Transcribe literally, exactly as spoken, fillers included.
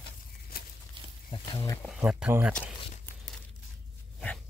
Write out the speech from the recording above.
งัดทั้งงัดงัดทั้งงัด